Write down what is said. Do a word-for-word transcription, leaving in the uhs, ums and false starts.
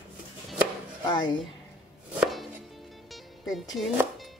ไป เป็นชิ้น